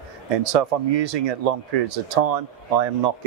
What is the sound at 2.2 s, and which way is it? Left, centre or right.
Speech, right.